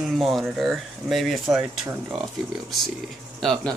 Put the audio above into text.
Monitor. Maybe if I turned it off, you'll be able to see. No,